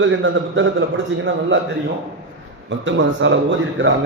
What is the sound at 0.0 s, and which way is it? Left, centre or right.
A man's voice, right.